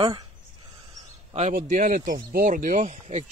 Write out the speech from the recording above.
I'm on the island of Borneo.